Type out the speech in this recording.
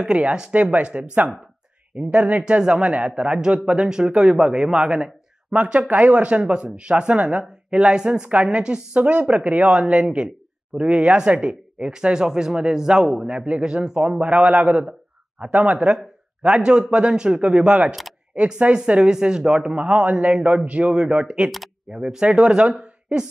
प्रक्रिया step by step सांगतो. इंटरनेटच्या जमान्यात राज्य उत्पादन शुल्क विभागही मागं नाही. मागच्या काही वर्षांपासून शासनानं हे लायसन्स काढण्याची सगळी प्रक्रिया ऑनलाईन केली. पूर्वी यासाठी एक्साईज ऑफिसमध्ये जाऊन ॲप्लिकेशन फॉर्म भरावा लागत होता. आता मात्र राज्य उत्पादन शुल्क विभागाच्या exciseservices.mahaonline.gov.in या वेबसाईटवर जाऊन ही